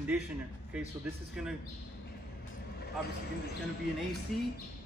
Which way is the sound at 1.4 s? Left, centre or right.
Centre.